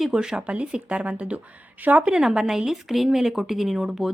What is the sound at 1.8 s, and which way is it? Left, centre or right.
Speech, right.